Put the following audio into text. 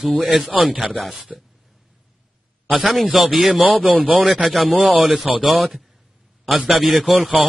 او اذعان کرده است. از همین زاویه ما به عنوان تجمع آل سادات از دبیر کل خواهان.